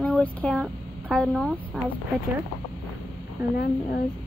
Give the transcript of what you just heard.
Louis Cardinals as pitcher. And then here's